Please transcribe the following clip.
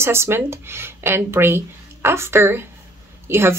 Assessment and pray after you have.